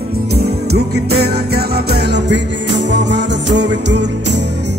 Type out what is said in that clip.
Do que ter aquela velha opinião formada sobre tudo.